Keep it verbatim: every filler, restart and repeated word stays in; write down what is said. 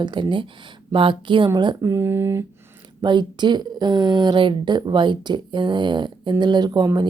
തന്നെ ബാക്കി നമ്മൾ white, red, white എന്നുള്ളൊരു കോമ്പിനേഷൻ.